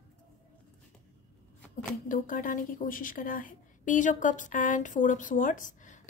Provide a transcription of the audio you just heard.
Okay, दो card आने की कोशिश कर रहा है, Page of Cups and Four of Swords.